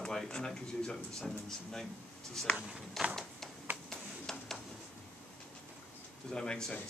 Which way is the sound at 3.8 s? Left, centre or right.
Centre.